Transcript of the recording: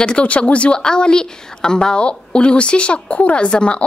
Katika uchaguzi wa awali ambao ulihusisha kura za maoni.